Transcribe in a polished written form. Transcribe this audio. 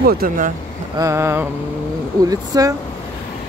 Вот она, улица.